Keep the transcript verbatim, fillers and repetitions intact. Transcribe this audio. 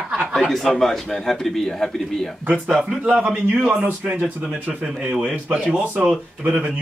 Thank you so much, man. Happy to be here. Happy to be here. Good stuff. Loot Love, I mean, you are no stranger to the Metro F M airwaves, but Yes. you're also a bit of a new